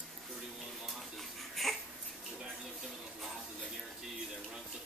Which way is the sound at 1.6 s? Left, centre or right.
Centre.